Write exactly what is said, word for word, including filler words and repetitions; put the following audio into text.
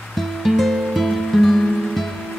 (no speech)